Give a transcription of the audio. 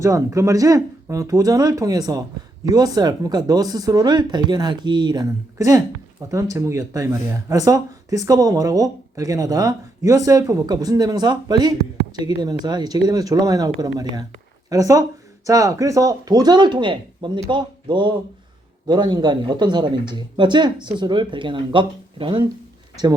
도전 그런 말이지? 도전을 통해서 yourself, 그러니까 너 스스로를 발견하기라는, 그지? 어떤 제목이었다 이 말이야. 알았어? discover가 뭐라고? 발견하다. yourself 뭘까? 무슨 대명사? 빨리? 재귀대명사. 이 재귀대명사 졸라 많이 나올 거란 말이야. 알았어? 자, 그래서 도전을 통해 뭡니까? 너란 인간이 어떤 사람인지, 맞지? 스스로를 발견하는 것이라는 제목.